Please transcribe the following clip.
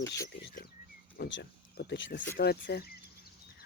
Тиждень. Отже, поточна ситуація.